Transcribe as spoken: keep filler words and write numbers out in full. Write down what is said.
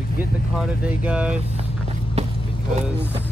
Get the car today, guys, because.